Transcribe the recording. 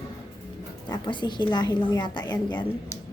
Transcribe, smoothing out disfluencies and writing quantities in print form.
Tapos hihilahin lang yata yan dyan.